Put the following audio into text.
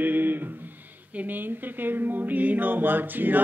E mentre che il mulino macinava.